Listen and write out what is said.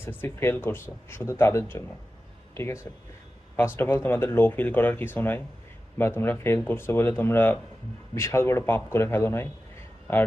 SSC fail করছো, শুধু তাদের জন্য, ঠিক আছে? First of all, তোমাদের লো ফিল করার কিছু নাই, বা তোমরা ফেল করছো বলে তোমরা বিশাল বড় পাপ করে ফেলো নাই। আর